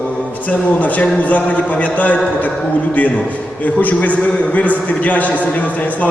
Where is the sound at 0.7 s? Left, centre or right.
Left.